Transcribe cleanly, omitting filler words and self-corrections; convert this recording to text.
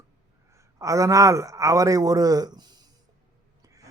அதனால் அவரை ஒரு